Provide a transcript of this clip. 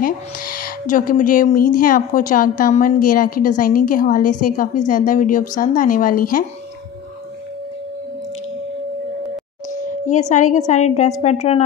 है, जो कि मुझे उम्मीद है आपको चाक दामन घेरा की डिज़ाइनिंग के हवाले से काफ़ी ज़्यादा वीडियो पसंद आने वाली है। ये सारे के सारे ड्रेस पैटर्न।